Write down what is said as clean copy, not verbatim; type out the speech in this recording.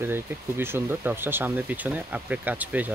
খুবই সুন্দর টপসটা, সামনে পিছনে আপনি কাজ পেয়ে যাবেন।